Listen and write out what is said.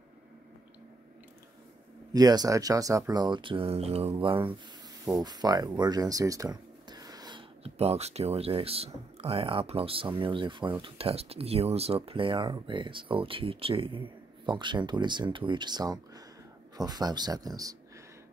Yes, I just upload the 1.4.5 version system. The box still exists. I upload some music for you to test. Use the player with OTG function to listen to each song for 5 seconds.